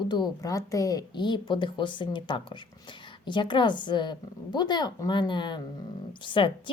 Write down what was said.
Буду брати і подих осені також. Якраз буде у мене все.